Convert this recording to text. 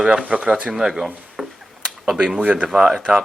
Prokreacyjnego obejmuje dwa etapy.